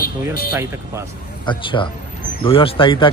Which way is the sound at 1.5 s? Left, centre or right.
Centre.